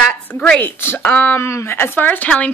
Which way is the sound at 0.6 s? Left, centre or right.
Left.